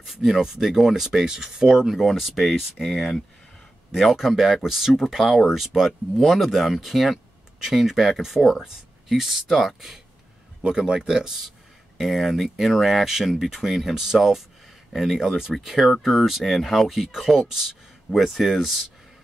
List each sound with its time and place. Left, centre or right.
0.1 s speech: centre
3.9 s speech: centre
10.6 s speech: centre
12.0 s speech: centre
16.0 s speech: centre